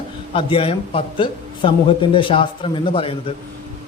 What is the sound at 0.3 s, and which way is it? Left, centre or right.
A man's voice, centre.